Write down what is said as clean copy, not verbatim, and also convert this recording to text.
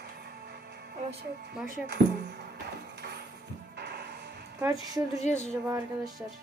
Başla. Başla. Kaç kişi öldüreceğiz acaba arkadaşlar?